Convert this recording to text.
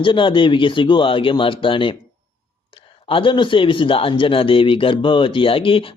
ಅಂಜನಾದೇವಿಗೆ ಸಿಗುವ ಹಾಗೆ ಮಾಡ್ತಾನೆ. ಅದನ್ನು ಸೇವಿಸಿದ ಅಂಜನಾದೇವಿ ಗರ್ಭವತಿಯಾಗಿ.